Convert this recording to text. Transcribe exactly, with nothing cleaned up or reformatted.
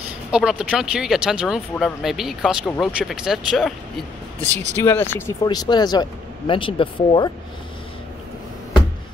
Open up the trunk here, you got tons of room for whatever it may be, Costco road trip, et cetera. The seats do have that sixty forty split, as I mentioned before.